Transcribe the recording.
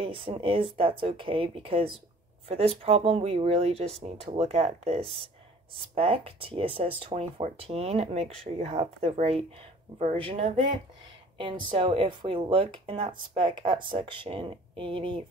Basin is, that's okay, because for this problem we really just need to look at this spec, TSS 2014, make sure you have the right version of it. And so if we look in that spec at section